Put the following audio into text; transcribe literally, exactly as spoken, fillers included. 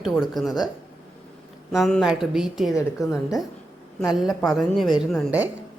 ഇട്ട് കൊടുക്കുന്നത്. നന്നായിട്ട് ബീറ്റ് ചെയ്തെടുക്കുന്നുണ്ട്. നല്ല പതഞ്ഞ് വരുന്നുണ്ട്.